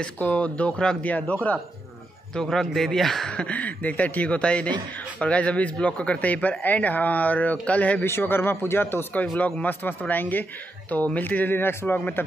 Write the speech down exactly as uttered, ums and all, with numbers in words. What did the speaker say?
इसको दो खुराक दिया, दो खुराक दो खुराक दे दिया, देखता है ठीक होता ही नहीं। और गाइस अभी इस ब्लॉग को करते ही पर एंड। और कल है विश्वकर्मा पूजा, तो उसका भी ब्लॉग मस्त मस्त बनाएंगे। तो मिलती जल्दी नेक्स्ट ब्लॉग में, तब।